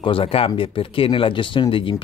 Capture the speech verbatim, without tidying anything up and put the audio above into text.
Cosa cambia e perché nella gestione degli impianti?